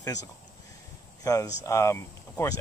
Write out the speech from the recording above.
Physical. Because, of course,